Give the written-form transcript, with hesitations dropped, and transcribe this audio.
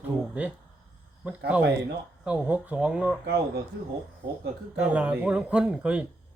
ถูกเด้ มัน กลับไปเนาะ 962เนาะ เก้าก็คือหกหกก็คือเก้า นั่นล่ะ เลข ผู้ลางคนเคย